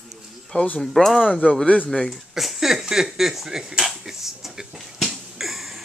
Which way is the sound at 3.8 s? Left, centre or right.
Centre.